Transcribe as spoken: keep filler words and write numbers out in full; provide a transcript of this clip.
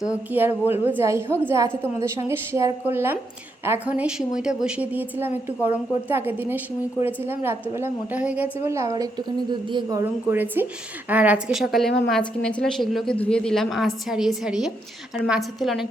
তো কি আর বলবো, যাই হোক, যা আছে তোমাদের সঙ্গে শেয়ার করলাম। এখন এই সিমুইটা বসিয়ে দিয়েছিলাম একটু গরম করতে। আগের দিনে সিমুই করেছিলাম, রাত্রেবেলা মোটা হয়ে গেছে বলে আবার একটুখানি দুধ দিয়ে গরম করেছি। আর আজকে সকালে মা মাছ কিনেছিল, সেগুলোকে ধুয়ে দিলাম আঁশ ছাড়িয়ে ছাড়িয়ে। আর মাছের তেল অনেক।